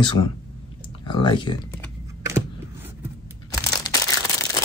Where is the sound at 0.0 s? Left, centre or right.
Centre.